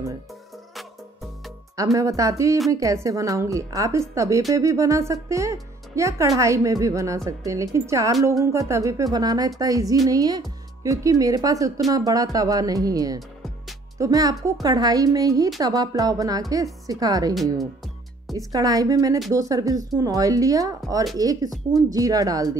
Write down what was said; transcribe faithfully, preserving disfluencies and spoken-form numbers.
में। अब मैं बताती हूँ ये मैं कैसे बनाऊंगी। आप इस तवे पे भी बना सकते हैं या कढ़ाई में भी बना सकते हैं, लेकिन चार लोगों का तवे पे बनाना इतना इजी नहीं है क्योंकि मेरे पास उतना बड़ा तवा नहीं है। तो मैं आपको कढ़ाई में ही तवा पुलाव बना के सिखा रही हूँ। इस कढ़ाई में मैंने दो serving spoon oil लिया और एक स्पून जीरा डाल दिया।